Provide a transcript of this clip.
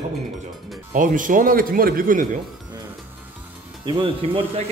하고 있는 거죠. 네. 아, 좀 시원하게 뒷머리 밀고 있는데요? 네. 이번엔 뒷머리 짧게.